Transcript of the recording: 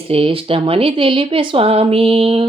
శ్రేష్టమని తెలిపే స్వామి.